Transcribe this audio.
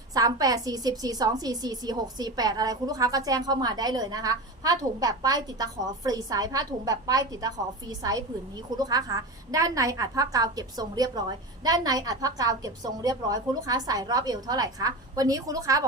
38 40 42 44 46 48 อะไรคุณลูกค้าก็แจ้งเข้ามาได้เลยนะคะ ผ้าถุงแบบป้ายติดตะขอ free size ผ้าถุงแบบป้ายติดตะขอ free size ผืนนี้คุณลูกค้าคะด้านในอัดผ้ากาวเก็บทรงเรียบร้อย ด้านในอัดผ้ากาวเก็บทรงเรียบร้อย คุณลูกค้าใส่รอบเอวเท่าไหร่คะวันนี้คุณลูกค้าบอก